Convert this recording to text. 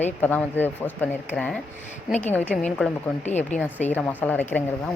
இப்போ தான் வந்து போஸ்ட் பண்ணியிருக்கிறேன். இன்றைக்கி எங்கள் வீட்டில் மீன் குழம்பு கொண்டு எப்படி நான் செய்கிற மசாலா அரைக்கிறேங்கிறது தான்.